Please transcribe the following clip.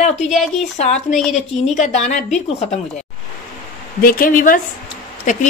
होती जाएगी, साथ में ये जो चीनी का दाना बिल्कुल ख़त्म हो जाएगा। देखें व्यूअर्स, तकरीबन।